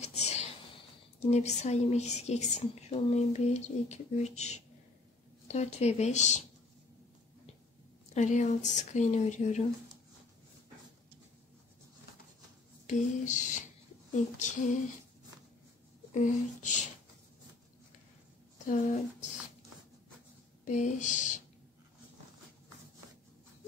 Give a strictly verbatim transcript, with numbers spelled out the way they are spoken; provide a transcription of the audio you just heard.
Evet. Yine bir sayayım, eksik eksilmiş olmayın. bir, iki, üç, dört ve beş. Araya altı sık iğne örüyorum. bir, iki, üç, dört, beş.